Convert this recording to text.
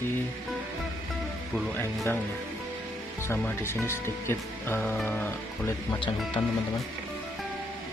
Bulu enggang ya, sama di sini sedikit kulit macan hutan teman-teman.